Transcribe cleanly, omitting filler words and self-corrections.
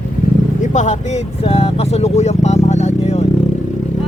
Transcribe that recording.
Ipahatid sa kasalukuyang pamahalaan ngayon?